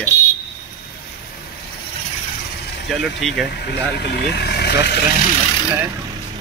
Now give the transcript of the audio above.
चलो ठीक है, फिलहाल के लिए स्वस्थ रहें, मस्त रहें।